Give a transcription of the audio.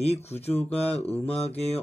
이 구조가 음악의